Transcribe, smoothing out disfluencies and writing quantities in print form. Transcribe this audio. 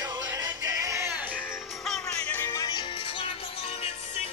Do it again. All right, everybody, clap along and sing.